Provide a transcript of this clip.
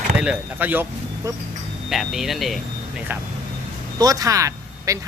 ได้เลย แล้วก็ยกปุ๊บแบบนี้นั่นเองนะครับ ตัวถาดเป็น